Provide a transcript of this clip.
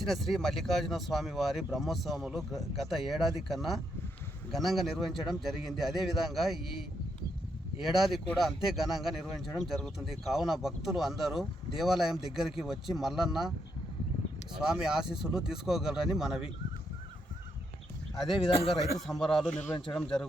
శ్రీ మల్లికార్జున స్వామి వారి బ్రహ్మోత్సవములు గత ఏడాది కన్నా ఘనంగా నిర్వహించడం జరిగింది. అదేవిధంగా ఈ ఏడాది కూడా అంతే ఘనంగా నిర్వహించడం జరుగుతుంది. కావున భక్తులు అందరూ దేవాలయం దగ్గరికి వచ్చి మల్లన్న స్వామి ఆశీస్సులు తీసుకోగలరని మనవి. అదేవిధంగా రైతు సంబరాలు నిర్వహించడం జరుగుతుంది.